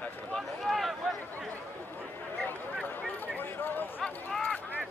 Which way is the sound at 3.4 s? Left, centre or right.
Left.